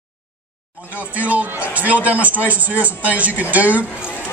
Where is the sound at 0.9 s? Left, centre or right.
Right.